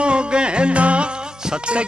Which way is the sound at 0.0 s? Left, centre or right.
Right.